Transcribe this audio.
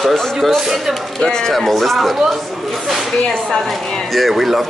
Dosa. That's Tamil, isn't it? Yeah, southern, yeah. Yeah, we love